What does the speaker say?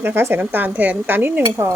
นะคะ ใส่น้ำตาลแทนน้ำตาลนิดนึงพอ